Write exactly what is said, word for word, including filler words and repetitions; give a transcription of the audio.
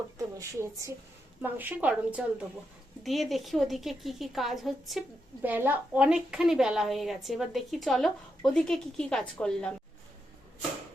করতে বসিয়েছি, মাংসে গরম জল দেবো, দিয়ে দেখি ওদিকে কি কি কাজ হচ্ছে। বেলা অনেকখানি বেলা হয়ে গেছে, এবার দেখি চলো ওদিকে কি কি কাজ করলাম।